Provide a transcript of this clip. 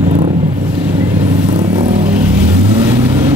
(no speech)